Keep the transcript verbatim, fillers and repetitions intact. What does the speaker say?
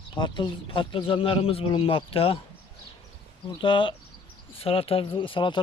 Patlı, patlıcanlarımız bulunmakta. Burada salata, salata.